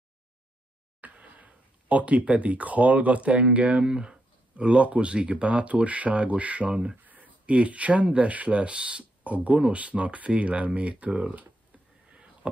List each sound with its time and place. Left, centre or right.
1.0 s speech: right
3.8 s speech: right
6.7 s speech: right
7.1 s a sound: right
7.5 s speech: right